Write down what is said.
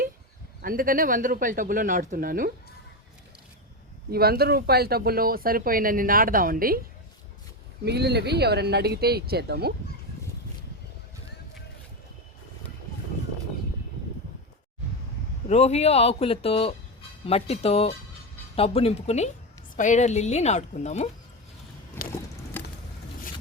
అందుకనే 100 రూపాయల టబ్బులో నాటుతున్నాను. ఈ 100 రూపాయల టబ్బులో సరిపోయినన్ని నాటుదామండి. మిగిలినవి ఎవరన్నా అడిగితే ఇచ్చేద్దాము. రోహియో ఆకులతో మట్టితో టబ్బు నింపుకుని స్పైడర్ లిల్లీ నాటుకుందాము.